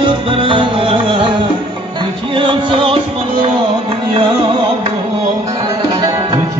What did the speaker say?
Kimse açmalı dünya bu.